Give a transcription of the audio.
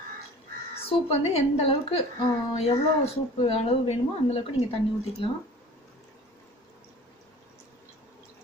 Soup வந்து எந்த அளவுக்கு எவ்வளோ சூப்பு அளவு வேணுமோ அந்த அளவுக்கு நீங்கள் தண்ணி ஊற்றிக்கலாம்.